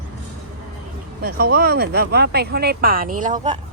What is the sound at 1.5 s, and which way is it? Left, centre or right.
Speech, right.